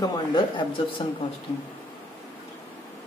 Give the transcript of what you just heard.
Come under absorption costing.